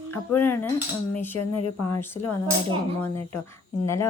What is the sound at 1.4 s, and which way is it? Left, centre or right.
Speech, left.